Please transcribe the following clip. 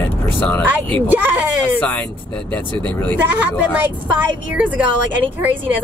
Persona that people assigned that that's who they really think you are. That happened like 5 years ago. Like any craziness.